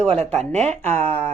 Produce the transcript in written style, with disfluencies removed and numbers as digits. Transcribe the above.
അതുപോലെ തന്നെ.